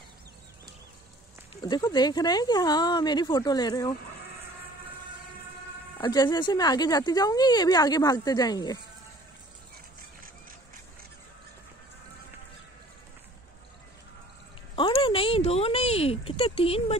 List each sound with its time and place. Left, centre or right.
1.6 s speech: centre
5.9 s speech: centre
14.8 s a sound: centre